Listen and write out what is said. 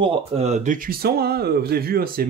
De cuisson, hein, vous avez vu, hein, c'est